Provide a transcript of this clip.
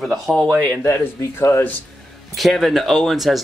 The hallway, and that is because Kevin Owens has